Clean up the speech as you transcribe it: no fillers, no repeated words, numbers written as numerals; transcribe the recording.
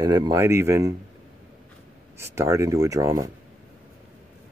And it might even start into a drama.